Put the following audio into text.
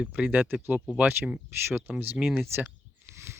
Прийде тепло, побачимо, що там зміниться.